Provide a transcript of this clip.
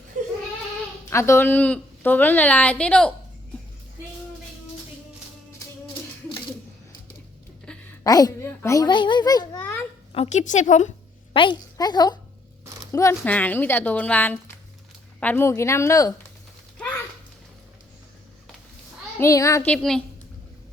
เอาตัวมันละลายติลูก ไปไปไปไปไป เอากิ๊บใส่ผม ไปไปถง ด้วนหามีแต่ตัวหวานๆปาดหมูกินน้ำเด้อ นี่มาเอากิ๊บนี่